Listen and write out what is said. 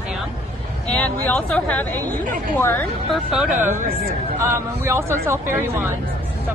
Camp. And we also have a unicorn for photos. And we also sell fairy wands.